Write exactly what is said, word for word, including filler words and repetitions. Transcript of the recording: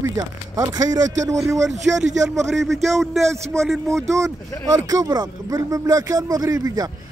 الخيرات تنوريوها الجالية المغربية والناس مال المدن الكبرى بالمملكة المغربية.